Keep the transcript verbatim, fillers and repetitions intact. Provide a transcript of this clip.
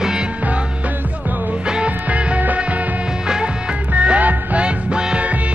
From Muskogee, a place where.